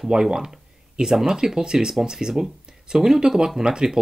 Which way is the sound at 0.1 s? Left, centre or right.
Centre.